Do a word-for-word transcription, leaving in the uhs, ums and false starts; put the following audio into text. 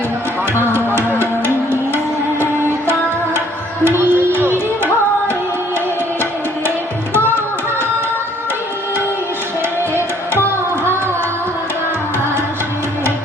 আমি একা নির্ভয়ে মহাবিশ্বে মহাকাশে।